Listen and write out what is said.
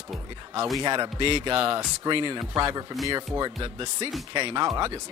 We had a big screening and private premiere for it. The city came out. I just